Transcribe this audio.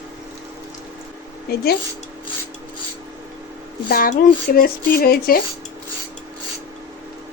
এই যে দারুণ ক্রিস্পি হয়েছে।